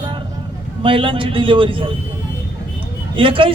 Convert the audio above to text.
महिलांची डिलिव्हरी झाली. एकही.